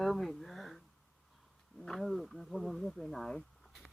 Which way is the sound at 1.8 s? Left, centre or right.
Centre.